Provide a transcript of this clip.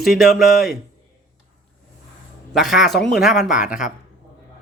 ซีลเดิมเลย ราคา 25,000 บาทนะครับ